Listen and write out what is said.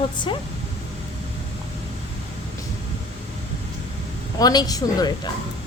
হচ্ছে অনেক সুন্দর এটা।